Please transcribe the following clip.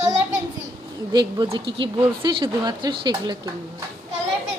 দেখবো যে কি কি বলছে, শুধুমাত্র সেগুলো কিনবো।